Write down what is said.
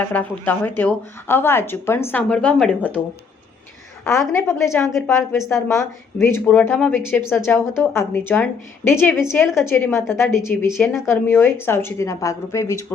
ફટાકડા ફૂટતા હોય તેવો અવાજ પણ સાંભળવા મળ્યો હતો. આગને પગલે જહાંગીર પાર્ક વિસ્તારમાં વીજ પુરવઠામાં વિક્ષેપ સર્જાયો હતો. આગની જાણ ડીજીવીસીએલ કચેરીમાં થતાં ડીજીવીસીએલના કર્મીઓએ સાવચેતીના ભાગરૂપે વીજ